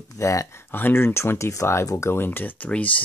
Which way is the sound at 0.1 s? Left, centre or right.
Left.